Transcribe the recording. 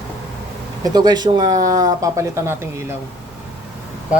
Ito guys yung papalitan nating ilaw.